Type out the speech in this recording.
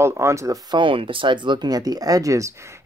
Onto the phone besides looking at the edges.